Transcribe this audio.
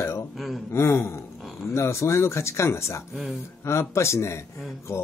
よ。うん。だからその辺の価値観がさ、やっぱしね、こ